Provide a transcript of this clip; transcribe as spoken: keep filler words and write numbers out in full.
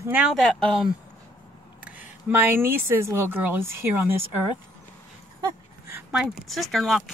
Now that um, my niece's little girl is here on this earth, my sister-in-law